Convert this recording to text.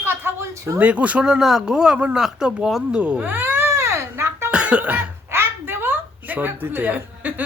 কথা বলছো? নেকু শোনা না গো, আমার নাকটা বন্ধ। হ্যাঁ, নাকটা এক দেবো, দেখবে সর্দিতে। খুলে যাবে।